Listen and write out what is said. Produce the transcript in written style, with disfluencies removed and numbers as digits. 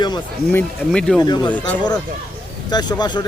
Medium রয়েছে। তারপরে 400-500।